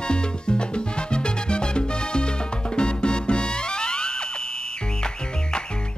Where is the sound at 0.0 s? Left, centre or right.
Left.